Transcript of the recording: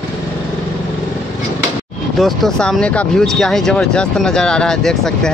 दोस्तों सामने का व्यूज क्या ही ज़बरदस्त नज़र आ रहा है, देख सकते हैं।